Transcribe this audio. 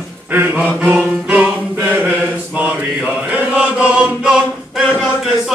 El adon don beres Maria, el adon don pegate.